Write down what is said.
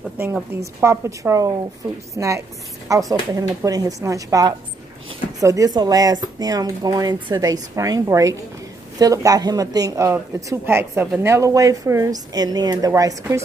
A thing of these Paw Patrol fruit snacks, also for him to put in his lunchbox. So this will last them going into their spring break. Philip got him a thing of the 2 packs of vanilla wafers and then the Rice Krispies.